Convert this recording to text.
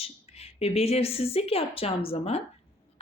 Ve belirsizlik yapacağım zaman.